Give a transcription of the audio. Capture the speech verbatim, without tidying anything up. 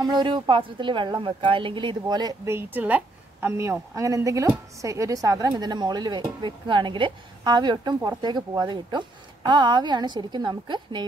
നമ്മളൊരു പാത്രത്തിൽ വെള്ളം വെക്കുക, അല്ലെങ്കിൽ ഇതുപോലെ വെയിറ്റുള്ള അമ്മിയോ അങ്ങനെ എന്തെങ്കിലും ഒരു സാധനം ഇതിന്റെ മുകളിൽ വെക്കുകയാണെങ്കിൽ ആവി ഒട്ടും പുറത്തേക്ക് പോവാതെ കിട്ടും. ആ ആവിയാണ് ശരിക്കും നമുക്ക് നെയ്യ്.